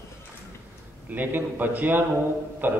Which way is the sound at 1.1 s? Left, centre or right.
Right.